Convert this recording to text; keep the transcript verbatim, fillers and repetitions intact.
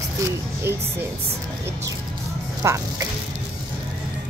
Sixty-eight cents each pack.